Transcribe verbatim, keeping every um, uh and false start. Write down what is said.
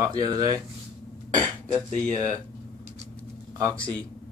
The other day, got the uh, Oxy.